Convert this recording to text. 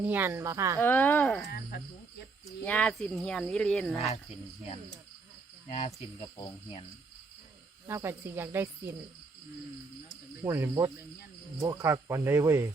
เฮียนบ่ค่ะ เออ ยาสินเฮียนอีเลียนล่ะ หญ้าสินเฮียน หญ้าสินกระโปรงเฮียน เราก็สิอยากได้สิน มันบ่คักปานใดเว้ย